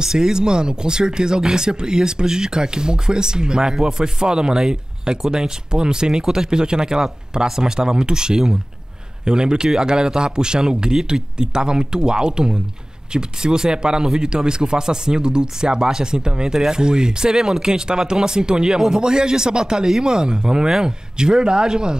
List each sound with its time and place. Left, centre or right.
0.0 s speech: centre